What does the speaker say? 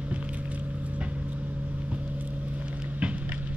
(no speech)